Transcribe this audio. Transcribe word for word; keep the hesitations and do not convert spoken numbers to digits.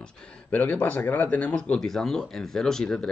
Pero ¿qué pasa? Que ahora la tenemos cotizando en cero coma setenta y tres.